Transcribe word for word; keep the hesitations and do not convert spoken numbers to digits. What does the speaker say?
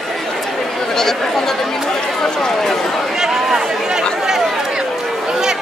Pero después cuando termino de cogerlo.